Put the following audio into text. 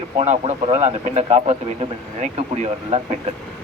போனா கூட பரவாயில்ல, அந்த பெண்ணை காப்பாற்ற வேண்டும் என்று நினைக்கக்கூடியவர்கள் தான் பெண்கள்.